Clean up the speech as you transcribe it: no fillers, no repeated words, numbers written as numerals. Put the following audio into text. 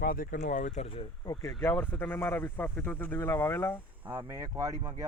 5 એકરનું વાવેતર છે. ઓકે, ગયા વર્ષે તમે મારા વિશ્વાસ 77 દિવેલા વાવેલા? હા, મેં એક વાડીમાં ગયા.